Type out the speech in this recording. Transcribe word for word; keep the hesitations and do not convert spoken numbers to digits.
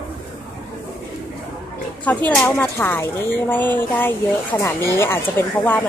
คราวที่แล้วมาถ่ายนี่ไม่ได้เยอะขนาดนี้อาจจะเป็นเพราะว่า